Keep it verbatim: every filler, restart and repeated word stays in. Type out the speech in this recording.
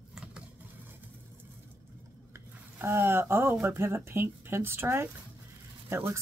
Uh, oh, we have a pink pinstripe. It looks